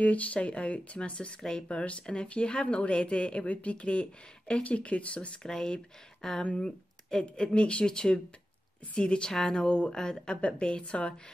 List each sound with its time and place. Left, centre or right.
0.0 s speech: left
5.4 s speech: centre